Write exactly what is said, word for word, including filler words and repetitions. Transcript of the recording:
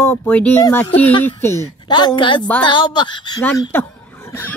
Pwede masisi kung ba Nakastama. Ganto.